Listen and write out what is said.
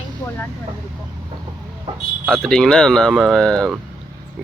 போடலான்ட்டு வந்திருக்கோம். பார்த்துட்டிங்கன்னா நாம்.